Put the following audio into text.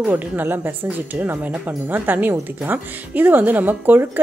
போட்டுட்டு நல்லா பிசைஞ்சிட்டு நம்ம என்ன பண்ணணும்னா தண்ணி ஊற்றிக்கலாம். இது வந்து நம்ம கொழுக்க.